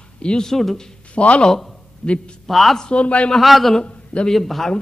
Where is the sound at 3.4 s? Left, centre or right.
Centre.